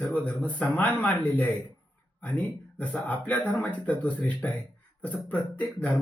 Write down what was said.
सर्व धर्म समान मानलेले आहेत आणि जसं आपल्या धर्माचे तत्व श्रेष्ठ आहे, तसं प्रत्येक धर्म.